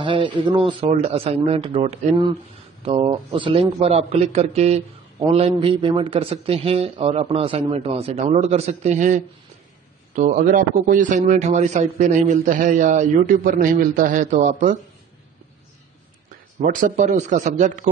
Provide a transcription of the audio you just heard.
है ignousolvedassignment.in। तो उस लिंक पर आप क्लिक करके ऑनलाइन भी पेमेंट कर सकते हैं और अपना असाइनमेंट वहां से डाउनलोड कर सकते हैं। तो अगर आपको कोई असाइनमेंट हमारी साइट पे नहीं मिलता है या यूट्यूब पर नहीं मिलता है तो आप व्हाट्सएप पर उसका सब्जेक्ट